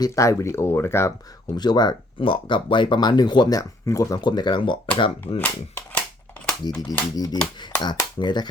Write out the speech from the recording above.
ที่ใต้วิดีโอนะครับ ผมเชื่อว่าเหมาะกับวัยประมาณ1ขวบเนี่ย1ขวบ2ขวบเนี่ยกำลังเหมาะนะครับ ดีดีดีดีดีดีอ่ะไงถ้า